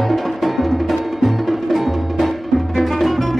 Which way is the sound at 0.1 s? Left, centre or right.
Centre.